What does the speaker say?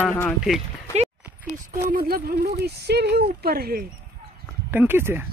हाँ ठीक। इसका मतलब हम लोग इससे भी ऊपर है। टंकी से।